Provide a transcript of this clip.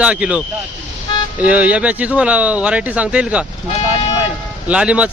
10 kilo. या बॅचची तुम्हाला variety सांगता येईल का? लालिमा.